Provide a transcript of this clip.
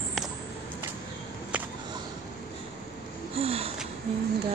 Ayan.